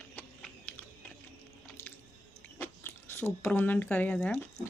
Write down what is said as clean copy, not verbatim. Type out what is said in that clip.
Super ఉందండి curry అదే.